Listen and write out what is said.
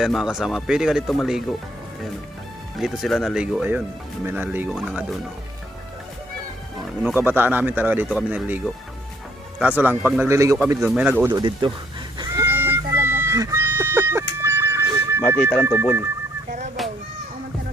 Ayan mga kasama, pwede ka dito maligo. Ayan, oh. Dito sila naligo. Ayun, may naligo na nga doon. Oh. Oh, nung kabataan namin talaga dito kami naliligo. Kaso lang, pag nagliligo kami doon, may nag-udo dito. Makita kang tubol. Karabaw.